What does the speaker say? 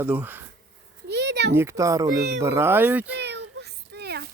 Нектару не збирають. Пусти.